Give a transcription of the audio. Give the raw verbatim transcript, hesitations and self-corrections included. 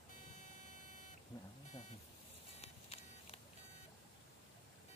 Mẹ sao?